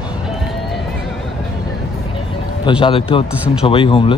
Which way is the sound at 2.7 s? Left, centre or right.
Left.